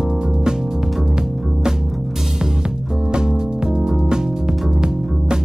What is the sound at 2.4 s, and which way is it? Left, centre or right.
Music, centre.